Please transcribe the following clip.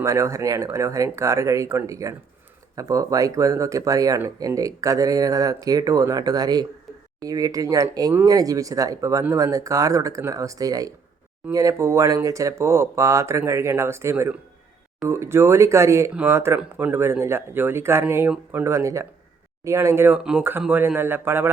മനോഹരനെയാണ്. മനോഹരൻ car കഴുകിക്കൊണ്ടിരിക്കുകയാണ്. അപ്പോൾ bike വന്നതൊക്കെ പറയാണ്, എന്റെ കഥ കേട്ടുവോ നാട്ടുകാരെ? ഈ വീട്ടിൽ ഞാൻ എങ്ങനെ ജീവിച്ചതാ, ഇപ്പോൾ വന്ന് വന്ന് കാർ തുടക്കുന്ന അവസ്ഥയിലായി. ഇങ്ങനെ പോവുകയാണെങ്കിൽ ചിലപ്പോൾ പാത്രം കഴുകേണ്ട അവസ്ഥയും വരും. ജോലിക്കാരിയെ മാത്രം കൊണ്ടുവരുന്നില്ല, ജോലിക്കാരനെയും കൊണ്ടുവന്നില്ല. വണ്ടിയാണെങ്കിലോ മുഖം പോലെ നല്ല പളപള.